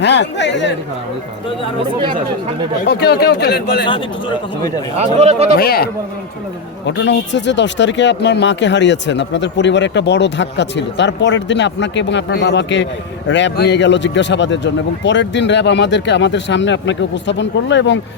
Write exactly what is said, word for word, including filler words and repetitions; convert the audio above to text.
হ্যাঁ, ওকে ওকে ওকে ভাইয়া, ঘটনা হচ্ছে যে দশ তারিখে আপনার মাকে হারিয়েছেন, আপনাদের পরিবারে একটা বড় ধাক্কা ছিল। তারপরের দিন আপনাকে এবং আপনার বাবাকে র্যাব নিয়ে গেল জিজ্ঞাসাবাদের জন্য এবং পরের দিন র্যাব আমাদেরকে আমাদের সামনে আপনাকে উপস্থাপন করলো এবং।